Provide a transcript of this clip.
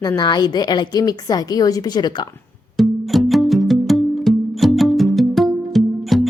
നന്നായി ഇത് ഇളക്കി മിക്സാക്കി യോജിപ്പിച്ചെടുക്കാം.